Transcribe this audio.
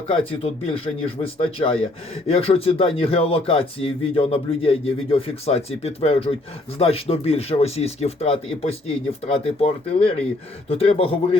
Локацій тут більше, ніж вистачає. І якщо ці дані геолокації, відеонаблюдення, відеофіксації підтверджують значно більше російські втрати і постійні втрати по артилерії, то треба говорити.